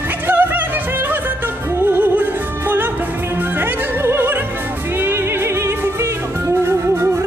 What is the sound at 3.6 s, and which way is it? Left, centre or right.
Opera, right.